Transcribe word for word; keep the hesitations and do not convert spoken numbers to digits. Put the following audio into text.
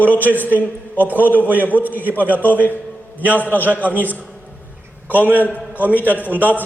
Uroczystym obchodów wojewódzkich i powiatowych Dnia Strażaka w Nisko. Komitet Fundacji.